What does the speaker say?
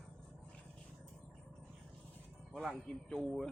ฝรั่งกิมจู